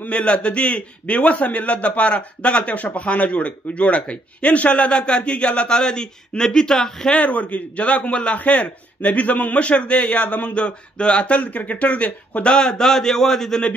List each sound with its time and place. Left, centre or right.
0.1 s a man's voice: left
7.2 s a man's voice: left
12.4 s a man's voice: centre